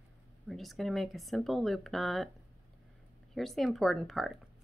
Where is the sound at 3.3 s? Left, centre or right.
Centre.